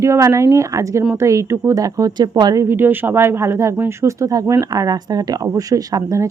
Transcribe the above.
Video বানাইনি। আজকের মতো এইটুকু, দেখা হচ্ছে পরের ভিডিও। সবাই ভালো থাকবেন, সুস্থ থাকবেন, আর রাস্তাঘাটে অবশ্যই সাবধানে।